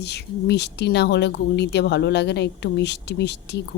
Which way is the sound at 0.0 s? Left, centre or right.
Left.